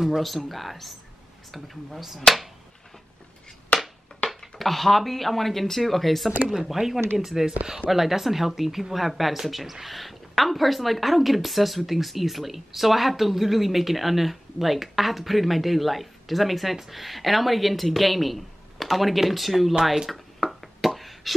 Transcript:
Real soon, guys. It's gonna become real soon. A hobby I want to get into. Okay, some people are like, why you want to get into this? Or like, that's unhealthy. People have bad assumptions. I'm a person, like, I don't get obsessed with things easily. So I have to literally make it like, I have to put it in my daily life. Does that make sense? And I'm gonna get into gaming. I want to get into like,